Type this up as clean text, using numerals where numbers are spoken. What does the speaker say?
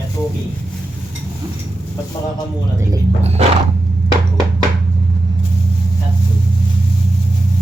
2K. Mas makakamura. Dali. Cat food.